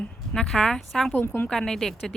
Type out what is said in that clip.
นะคะ สร้างภูมิคุ้มกันในเด็กจะ